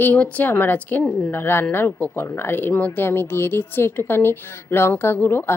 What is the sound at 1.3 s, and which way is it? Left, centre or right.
A woman's voice, left.